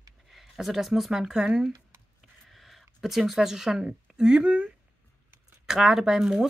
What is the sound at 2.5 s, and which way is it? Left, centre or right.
Speech, centre.